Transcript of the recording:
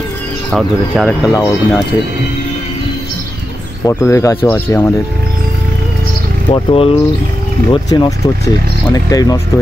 লাউ ধরেছে, আর একটা লাউ ওখানে আছে। পটলের গাছও আছে আমাদের। পটল ধরছে, নষ্ট হচ্ছে, অনেকটাই নষ্ট।